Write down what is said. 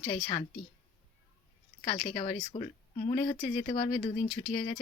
এটাই শান্তি। কাল থেকে আবার স্কুল মনে হচ্ছে যেতে পারবে, দুদিন ছুটি হয়ে গেছে।